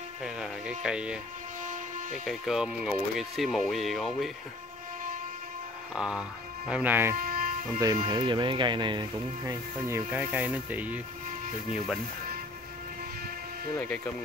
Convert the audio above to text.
Đây là cái cây cơm nguội, cây xí muội gì con không biết. Hôm nay con tìm hiểu về mấy cái cây này cũng hay, có nhiều cái cây nó trị được nhiều bệnh, nhất là cây cơm.